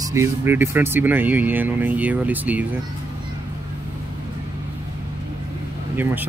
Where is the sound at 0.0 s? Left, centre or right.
Centre.